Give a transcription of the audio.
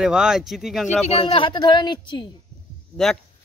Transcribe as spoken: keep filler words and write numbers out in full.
ভাই চিতি কাঁকড়া পড়েছে, হাতে ধরে নিচ্ছি। দেখ।